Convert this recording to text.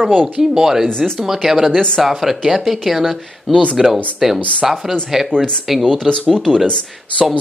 Informou que, embora exista uma quebra de safra que é pequena, nos grãos temos safras recordes em outras culturas. Somos